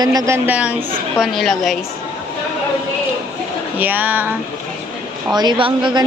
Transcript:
Ganda-ganda ng kuwan nila, guys. Yeah. O, di ba ang gaganda?